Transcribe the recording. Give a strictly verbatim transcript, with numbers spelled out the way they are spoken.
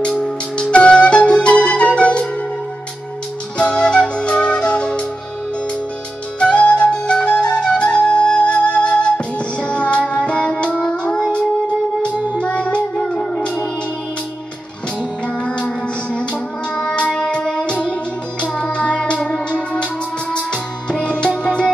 പ്രശാന്തമായൊരു മനമോടെ പ്രകാശമായവനെ കാണും. പ്രപഞ്ച.